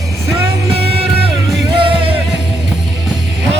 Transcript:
승리를 위해.